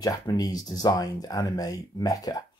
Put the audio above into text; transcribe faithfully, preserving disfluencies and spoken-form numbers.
Japanese designed anime mecha.